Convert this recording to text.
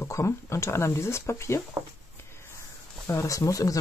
Bekommen. Unter anderem dieses Papier. Das muss irgendwie so